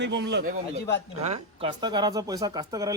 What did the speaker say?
नाही बोंबलत. अजिबात नाही. कास्तकाराचा पैसा कास्तकाराला.